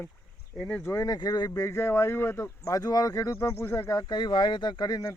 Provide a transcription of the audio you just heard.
એને જોઈને ખેડૂત એ બીજા વાવ્યું હોય તો બાજુવાળો ખેડૂત પણ પૂછે કે આ કઈ વાવેતર કરીને.